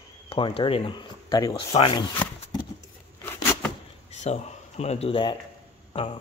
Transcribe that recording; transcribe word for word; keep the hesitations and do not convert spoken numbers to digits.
Pouring dirt in them. Thought it was funny. So I'm gonna do that. Um,